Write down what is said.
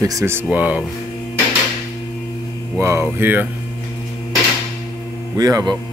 Fix this. Wow. Wow. Here we have a